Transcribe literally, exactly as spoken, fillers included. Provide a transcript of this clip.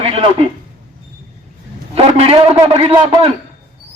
बघितली नव्हती. जर मीडियावर जर बघितलं आपण.